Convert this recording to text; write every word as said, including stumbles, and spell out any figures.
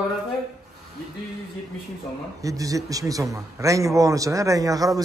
Kvadrati yetti yuz yetmish ming so'mdan. yetti yuz yetmish ming so'mdan. Rangi bo'lgani uchun, rangiga qarab.